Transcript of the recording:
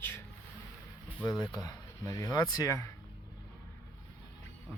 Велика навігація.